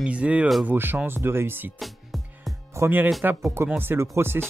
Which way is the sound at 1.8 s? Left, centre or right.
Centre.